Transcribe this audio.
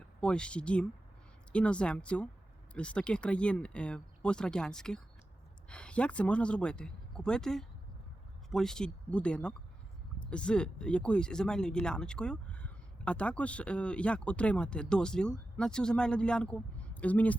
В Польщі дім іноземцю з таких країн пострадянських. Як це можна зробити? Купити в Польщі будинок з якоюсь земельною діляночкою, а також як отримати дозвіл на цю земельну ділянку з міністерства.